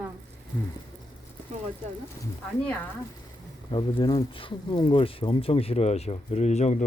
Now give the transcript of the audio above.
그런 거 같지 않아? 아니야. 아버지는 추운 걸 엄청 싫어하셔. 그리고 이 정도.